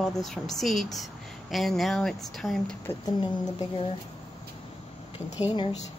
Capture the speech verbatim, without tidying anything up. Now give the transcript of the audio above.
All this from seeds, and now it's time to put them in the bigger containers.